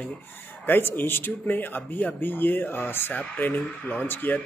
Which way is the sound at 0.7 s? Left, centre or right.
Left.